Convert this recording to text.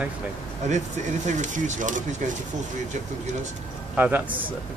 Safely. And if they refuse to go, are the police going to forcibly eject them, do you know? That's